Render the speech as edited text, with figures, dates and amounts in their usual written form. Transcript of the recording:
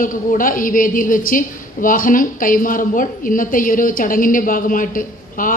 കൂടെ ഈ വേദിയിൽ വെച്ച് വാഹനം കൈമാറുമ്പോൾ ഇന്നത്തെ ഈ ഒരു ചടങ്ങിന്റെ ഭാഗമായിട്ട് ആ